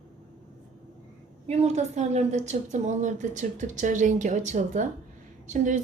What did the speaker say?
Yumurta sarılarını da çırptım. Onları da çırptıkça rengi açıldı. Şimdi